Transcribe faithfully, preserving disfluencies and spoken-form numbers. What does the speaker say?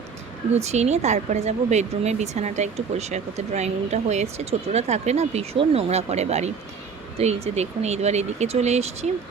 গুছিয়ে নিয়ে তারপরে যাব বেডরুমের বিছানাটা একটু পরিষ্কার করতে। ড্রয়িং রুমটা হয়ে এসছে, ছোটোরা থাকলে না ভীষণ নোংরা করে বাড়ি। তো এই যে দেখুন, এইবার এদিকে চলে এসেছি।